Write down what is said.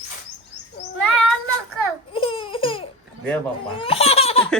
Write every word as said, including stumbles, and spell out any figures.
नाही, लवकर. दे बाप्पा.